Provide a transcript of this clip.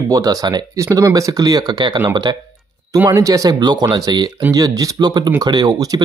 बहुत आसान है। इसमें तुम्हें बेसिकली क्या करना पड़ता है, तुम्हारे नीचे ऐसा एक ब्लॉक होना चाहिए, जिस ब्लॉक पे तुम खड़े हो उसी पे।